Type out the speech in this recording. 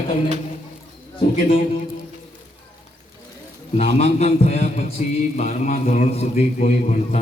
તમને શું કીધું? નામાંકન થયા પછી 12મા ધોરણ સુધી કોઈ ભણતા.